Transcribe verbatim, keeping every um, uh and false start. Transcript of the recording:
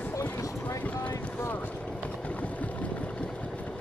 Pull your straight line first.